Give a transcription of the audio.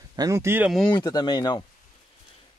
Mas não tira muita também, não.